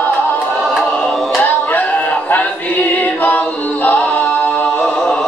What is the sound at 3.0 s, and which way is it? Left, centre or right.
A capella, left.